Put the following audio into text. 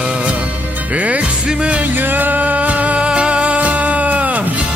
6 με 9.